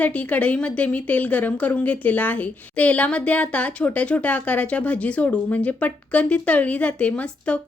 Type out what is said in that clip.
साठी कढईमध्ये मी तेल गरम करून घेतलेलं आहे. तेलामध्ये आता छोट्या छोट्या आकाराच्या भजी सोडू, म्हणजे पटकन ती तळली जाते मस्त.